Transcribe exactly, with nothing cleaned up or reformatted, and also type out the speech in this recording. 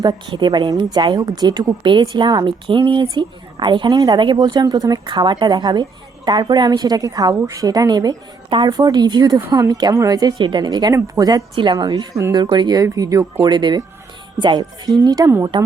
বা খেতে পারি আমি। যাই হোক, যেটুকু পেরেছিলাম আমি খেয়ে নিয়েছি। আর এখানে আমি দাদাকে বলছিলাম প্রথমে খাবারটা দেখাবে, তারপরে আমি সেটাকে খাবো, সেটা নেবে, তারপর রিভিউ দেবো আমি কেমন হয়েছে সেটা নেবে। এখানে বোঝাচ্ছিলাম আমি সুন্দর করে কীভাবে ভিডিও করে দেবে। যাই হোক, ফিরনিটা মোটামুটি।